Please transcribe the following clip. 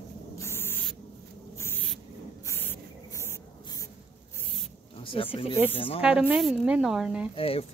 Esses ficaram menor, né? É, eu